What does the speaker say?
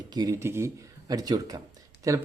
Security key അടിച്ചു കൊടുക്കാം. ചിലപ്പോൾ.